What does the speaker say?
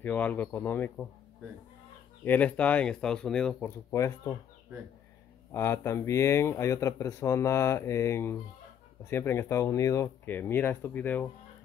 Algo económico. Sí. Él está en Estados Unidos, por supuesto. Sí. También hay otra persona siempre en Estados Unidos que mira estos videos.